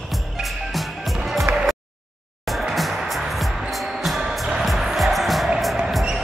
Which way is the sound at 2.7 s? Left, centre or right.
Centre.